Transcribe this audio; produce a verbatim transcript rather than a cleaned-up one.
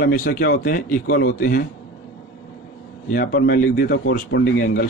हमेशा क्या होते हैं, इक्वल होते हैं। यहाँ पर मैं लिख देता हूँ कॉरस्पॉन्डिंग एंगल।